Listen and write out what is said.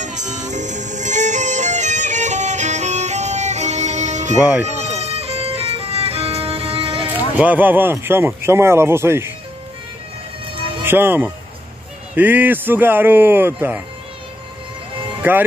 Vai. Vai, vai, vai. Chama, chama ela, vocês. Chama. Isso, garota.